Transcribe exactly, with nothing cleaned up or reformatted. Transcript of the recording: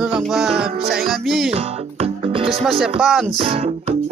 Nangwa bisa ingami Christmas advance.